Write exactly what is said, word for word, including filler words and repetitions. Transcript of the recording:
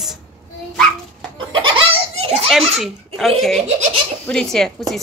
It's empty. Okay. Put it here. Put it.